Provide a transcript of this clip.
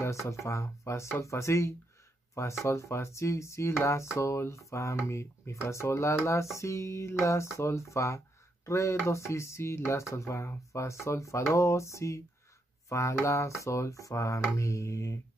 La, sol, fa, fa, sol, fa, si, fa, sol, fa, si, si, la, sol, fa, mi, mi, fa, sol, la, la, si, la, sol, fa, re, do, si, si, la, sol, fa, fa, sol, fa, do, si, fa, la, sol, fa, mi.